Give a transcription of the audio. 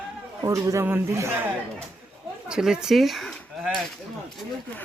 অর্বুদা মন্দির চলেছি।